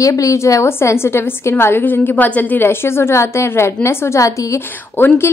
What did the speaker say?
ये ब्लीच जो है वो सेंसिटिव स्किन वालों की, जिनकी बहुत जल्दी रैशेज हो जाते हैं, रेडनेस हो जाती है, उनके।